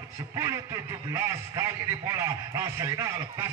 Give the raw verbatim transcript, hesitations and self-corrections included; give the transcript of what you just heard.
sepuluh tujuh belas kali ini bola Asena lepas.